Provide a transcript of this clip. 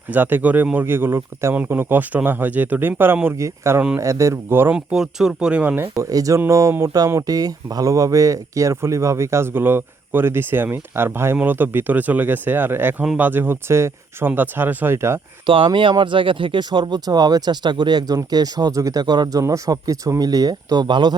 যাতে করে মুরগিগুলোর তেমন কোনো কষ্ট না হয়, যেহেতু ডিম পাড়া মুরগি, কারণ এদের গরম প্রচুর পরিমাণে। তো এই জন্য মোটামুটি ভালোভাবে কেয়ারফুলিভাবে কাজগুলো করে দিছি আমি। আর ভাই মূলত ভিতরে চলে গেছে। আর এখন বাজে হচ্ছে সন্ধ্যা 6:30। তো আমি আমার জায়গা থেকে সর্বোচ্চভাবে চেষ্টা করি একজনকে সহযোগিতা করার জন্য সব কিছু মিলিয়ে। তো ভালো।